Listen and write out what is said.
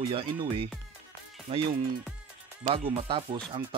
Inoue ngayong bago matapos ang